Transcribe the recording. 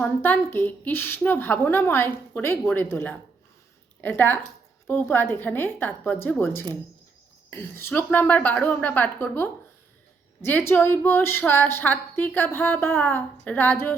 সন্তানকে কৃষ্ণ ভাবনাময় করে গড়ে তোলা, এটা প্রভুপাদ এখানে তাৎপর্যে বলছেন। শ্লোক নাম্বার 12 আমরা পাঠ করব। যে চৈব সাত্ত্বিকা ভাবা রাজ।